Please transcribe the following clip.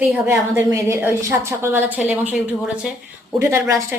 হবে আমাদের মেয়েদের। ওই যে সাত সকালবেলা ছেলে মশাই উঠে পড়েছে, উঠে তার ব্রাশটা।